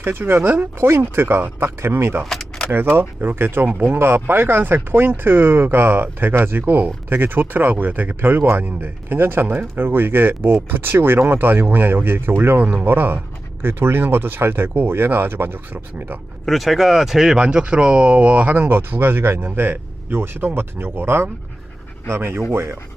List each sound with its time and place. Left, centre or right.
0.0 s speech: right
0.9 s speech: right
2.3 s keys jangling: centre
2.9 s speech: right
16.5 s speech: centre
17.3 s speech: centre
18.5 s speech: right